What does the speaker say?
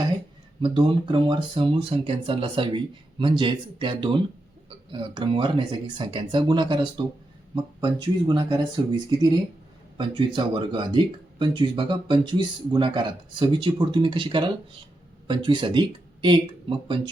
आहे. मग दोन क्रमवार समूळ संख्यांचा लसावी म्हणजेच त्या दोन क्रमवार नैसर्गिक संख्यांचा गुणाकार असतो. मग 25 गुणाकारात 26 किती रे? 25चा वर्ग अधिक 25. बघा, 25 गुणाकारात 26ची फोड तुम्ही कशी कराल? 25 अधिक 1. मग 25.